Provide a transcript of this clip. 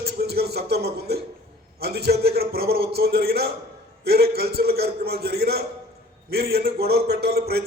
చూపించగల సత్తా మాకుంది. అందుచేత ఇక్కడ ప్రభల ఉత్సవం జరిగినా, వేరే కల్చరల్ కార్యక్రమాలు జరిగినా మీరు ఎన్ని గొడవలు పెట్టాలని ప్రయత్నం.